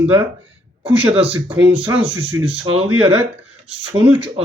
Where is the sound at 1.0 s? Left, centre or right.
Centre.